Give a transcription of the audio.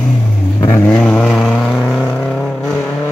(no speech)